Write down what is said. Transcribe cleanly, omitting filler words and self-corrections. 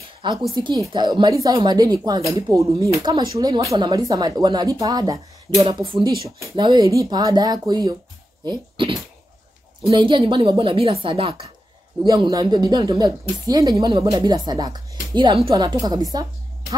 Hakusikii. Maliza hayo madeni kwanza ndipo uhudumiwe. Kama shuleni watu wanamaliza wanalipa ada ndio wanapofundishwa, na wewe lipa ada yako hiyo. Eh? Unaingia nyumbani mwa Bwana bila sadaka. Ndugu yangu, naambiwa Biblia inatuambia usiende nyumbani mwa Bwana bila sadaka. Ila mtu anatoka kabisa.